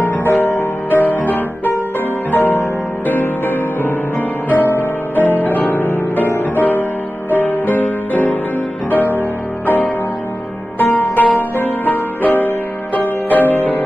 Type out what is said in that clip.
(no speech)